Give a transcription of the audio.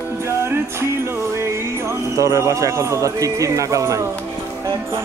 তোর বাসা এখন তো তার টিকির নাগাল নাই।